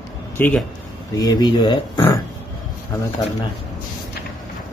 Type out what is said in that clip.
ठीक है, तो ये भी जो है हमें करना है।